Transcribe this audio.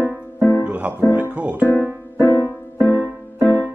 you'll have the right chord.